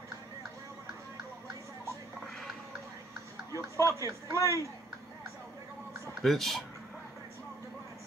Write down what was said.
You fucking flea! Bitch.